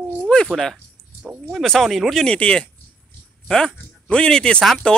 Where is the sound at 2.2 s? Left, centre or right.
Centre.